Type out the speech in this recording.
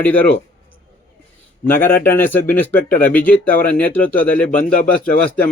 ಮಾಡಿದರು. ನಗರ ಠಾಣೆ sub inspector Abhijit ಅವರ ನೇತೃತ್ವದಲ್ಲಿ ಬಂದೋಬಸ್ತ್ ವ್ಯವಸ್ಥೆ.